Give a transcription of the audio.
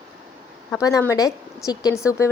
അപ്പോൾ നമ്മുടെ chicken soup.